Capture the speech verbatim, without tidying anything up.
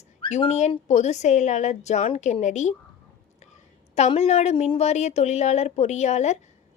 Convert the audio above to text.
Union பொதுச் செயலாளர் John Kennedy, Tamil Nadu மின்வாரிய தொழிலாளர் பொறியாளர்.